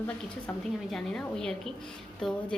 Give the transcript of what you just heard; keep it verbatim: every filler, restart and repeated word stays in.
বা কিছু সামথিং, আমি জানি না, ওই আর কি। তো।